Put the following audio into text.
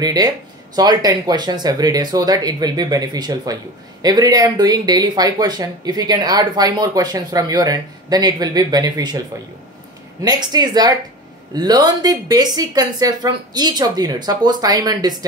Day. Solve 10 questions every day so that it will be beneficial for you. Every day I am doing daily 5 questions. If you can add 5 more questions from your end, then it will be beneficial for you. Next is that learn the basic concepts from each of the units. Suppose time and distance.